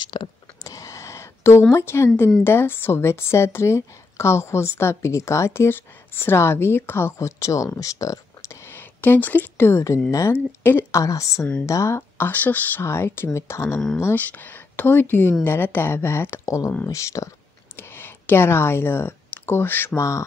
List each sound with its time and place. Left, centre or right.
0.7 s a sound: left
1.7 s a woman's voice: left
8.7 s a sound: left
9.7 s a woman's voice: left
10.3 s speech: left
10.9 s a woman's voice: left
12.3 s speech: left
12.8 s a woman's voice: left
14.1 s speech: left
16.4 s a woman's voice: left
17.7 s a sound: left
20.0 s a woman's voice: left